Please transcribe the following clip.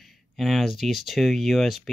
And it has these two USB